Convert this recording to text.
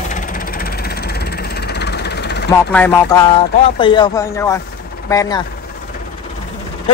Mọt này mọt có tia nha các bạn, ben nha.